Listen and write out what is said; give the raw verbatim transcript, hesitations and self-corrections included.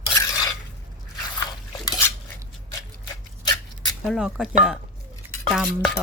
แล้วเราก็จะ ตำต่อ